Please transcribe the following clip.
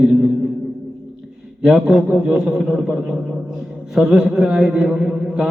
യാക്കോബ് ജോസഫിനോട് പറഞ്ഞു, സർവശക്തനായ ദൈവം.